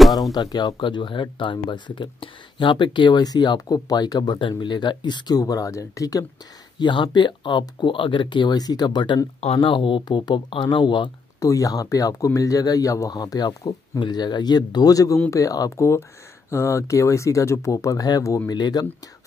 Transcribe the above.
रहा हूँ ताकि आपका जो है टाइम बच सके। यहाँ पे KYC आपको पाई का बटन मिलेगा, इसके ऊपर आ जाए, ठीक है। यहाँ पे आपको अगर KYC का बटन आना हो, पॉपअप आना हुआ तो यहाँ पे आपको मिल जाएगा या वहाँ पे आपको मिल जाएगा। ये दो जगहों पे आपको KYC का जो पॉपअप है वो मिलेगा।